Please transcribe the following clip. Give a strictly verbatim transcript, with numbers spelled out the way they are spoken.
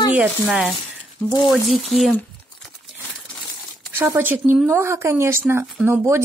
Цветная. Бодики. Шапочек немного, конечно, но бодики.